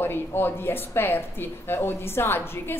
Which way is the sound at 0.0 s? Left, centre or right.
Left.